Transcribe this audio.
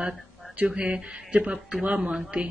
जो है, जब आप दुआ मांगते।